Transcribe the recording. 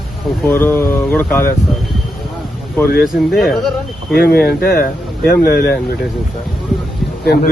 4 కూడా కాలేదు సార్. 4 చేసింది. ఏమి అంటే ఏం లేదులే అని పెట్టేసింది సార్. నేను.